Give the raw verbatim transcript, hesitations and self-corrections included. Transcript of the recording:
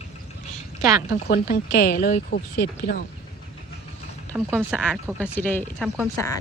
จ้างทั้งคนทั้งแก่เลยครบเสร็จพี่น้อง ทำความสะอาดเขาก็สิได้ทำความสะอาด